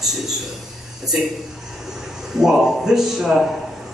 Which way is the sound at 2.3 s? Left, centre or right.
Centre.